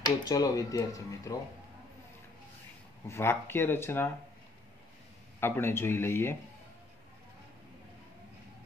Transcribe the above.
તો ચલો વિદ્યાર્થી મિત્રો, વાક્ય રચના આપણે જોઈ લઈએ.